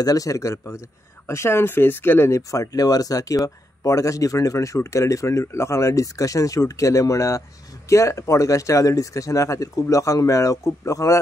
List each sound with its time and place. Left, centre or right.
0.0 s speech: left